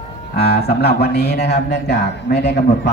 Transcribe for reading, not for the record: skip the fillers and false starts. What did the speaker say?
สำหรับวันนี้นะครับ เนื่องจากไม่ได้กำหนดความ